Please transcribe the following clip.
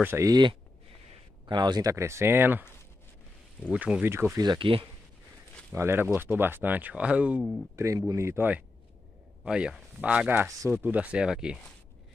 Força aí. O canalzinho tá crescendo. O último vídeo que eu fiz aqui, a galera gostou bastante. Olha o trem bonito, olha. Olha aí, ó. Bagaçou tudo a ceva aqui.